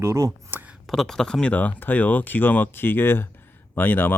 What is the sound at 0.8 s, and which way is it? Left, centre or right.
Speech, centre.